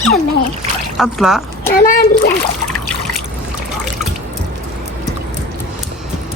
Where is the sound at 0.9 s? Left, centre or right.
Centre.